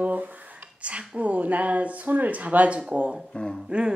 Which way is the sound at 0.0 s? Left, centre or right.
Right.